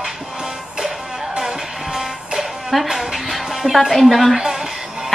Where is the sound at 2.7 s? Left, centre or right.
Centre.